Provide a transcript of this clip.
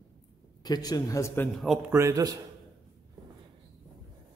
Kitchen has been upgraded.